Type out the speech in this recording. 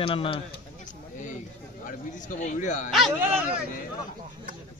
ఏనన్నా. ఆడ తీసుకోబో వీడియో.